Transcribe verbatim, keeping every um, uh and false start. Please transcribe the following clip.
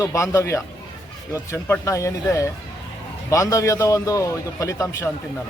ಬಾಂಧವ್ಯ ಇವತ್ತು ಚನ್ನಪಟ್ಟಣ ಏನಿದೆ, ಬಾಂಧವ್ಯದ ಒಂದು ಇದು ಫಲಿತಾಂಶ ಅಂತೀನಿ ನಾನು.